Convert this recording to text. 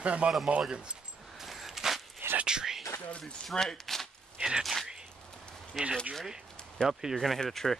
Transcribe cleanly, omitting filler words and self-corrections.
I'm out of mulligans. Hit a tree. It's got to be straight. Hit a tree. Hit a tree. Ready? Yep, you're going to hit a tree.